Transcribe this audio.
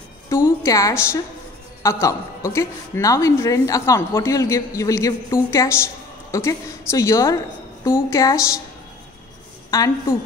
To cash account. Okay, now in rent account what you will give? You will give to cash. Okay, so your to cash and to